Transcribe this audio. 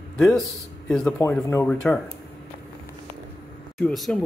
This is the point of no return. To assemble